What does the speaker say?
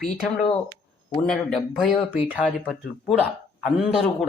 పీఠంలో ఉన్న 70వ పీఠాధిపతులు కూడా అందరూ కూడా.